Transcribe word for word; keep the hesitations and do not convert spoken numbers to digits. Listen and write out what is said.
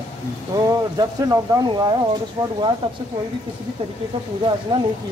तो जब से लॉकडाउन हुआ है, हॉटस्पॉट हुआ है, तब से कोई भी किसी भी तरीके का पूजा अर्चना नहीं की।